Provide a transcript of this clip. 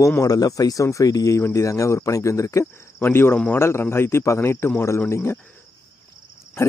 மாடலில் 575 DI வண்டி தாங்க விற்பனைக்கு வந்திருக்கு. வண்டியோட மாடல் 2018 மாடல் வண்டிங்க.